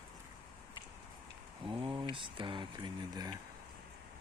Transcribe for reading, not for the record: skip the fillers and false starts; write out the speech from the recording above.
Ось так він іде.